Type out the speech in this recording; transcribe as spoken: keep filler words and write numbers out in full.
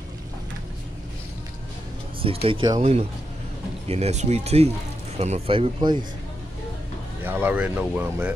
Six Day Catalina, getting that sweet tea from the favorite place. Y'all already know where I'm at.